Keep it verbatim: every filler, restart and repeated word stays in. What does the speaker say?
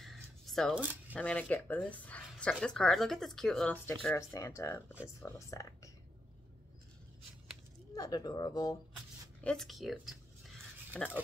So I'm gonna get with this, start with this card. Look at this cute little sticker of Santa with this little sack. Isn't that adorable? It's cute. I'm gonna open.